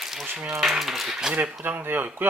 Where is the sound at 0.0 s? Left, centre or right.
Centre.